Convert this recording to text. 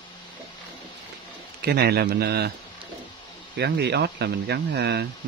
Cái này là mình gắn diode là mình gắn.